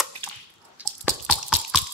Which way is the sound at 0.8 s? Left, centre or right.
Centre.